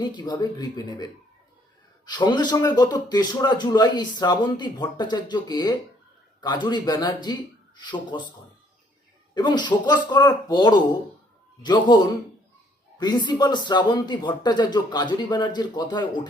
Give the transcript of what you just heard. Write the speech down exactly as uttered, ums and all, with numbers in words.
কিভাবে গ্রিপে নেবেন। সঙ্গে সঙ্গে গত তেসরা জুলাই এই শ্রাবন্তী ভট্টাচার্যকে কাজরি ব্যানার্জি শোকজ করে এবং শোকজ করার পরও যখন প্রিন্সিপাল শ্রাবন্তী ভট্টাচার্য কাজরি ব্যানার্জির কথায় ওঠে।